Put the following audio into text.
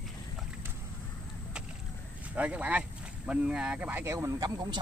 Rồi các bạn ơi, mình cái bãi keo của mình cắm cũng xong.